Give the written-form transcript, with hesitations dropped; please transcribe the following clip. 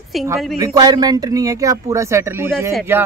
Single भी requirement नहीं है कि आप पूरा सेट लीजिए या।